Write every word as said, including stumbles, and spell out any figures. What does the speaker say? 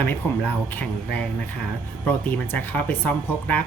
ทำให้ผมเราแข็งแรงนะคะ โปรตีนมันจะเข้าไปซ่อมพวกราก